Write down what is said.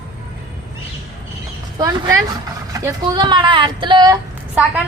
చూడండి ఫ్రెండ్స్, ఎక్కువగా మన ఎర్త్లో సెకండ్.